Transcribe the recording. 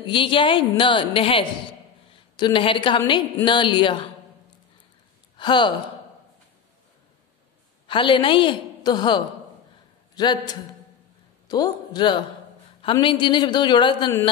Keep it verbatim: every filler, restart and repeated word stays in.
ये क्या है? न, नहर, तो नहर का हमने न लिया। ह, ह लेना ही है तो ह। रथ तो र। हमने इन तीनों शब्दों को जोड़ा तो न।